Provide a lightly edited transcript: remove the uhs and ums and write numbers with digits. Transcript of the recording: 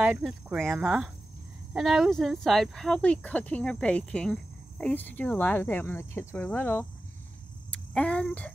With Grandma, and I was inside probably cooking or baking. I used to do a lot of that when the kids were little. And